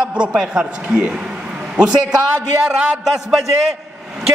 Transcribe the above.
रुपए खर्च किए। उसे कहा गया रात 10 बजे कि।